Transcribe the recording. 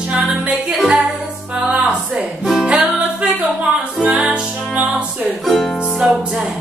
Trying to make it ass fall off, said hella thick, I wanna smash 'em all, said slow down.